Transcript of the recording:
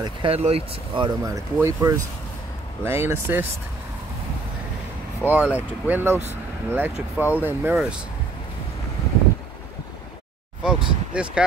Headlights, automatic wipers, lane assist, 4 electric windows, and electric folding mirrors. Folks, this car